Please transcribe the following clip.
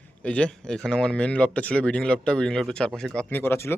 এই যে এখানে আমার মেন লফটটা ছিল, ব্রিডিং লফটটা চারপাশে গাঁথনি করা ছিল।